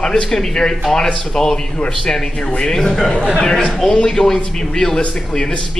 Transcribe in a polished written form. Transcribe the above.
I'm just going to be very honest with all of you who are standing here waiting. There is only going to be realistically, and this is